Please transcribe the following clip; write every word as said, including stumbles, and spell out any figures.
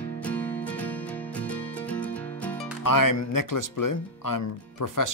I'm Nicholas Bloom. I'm Professor.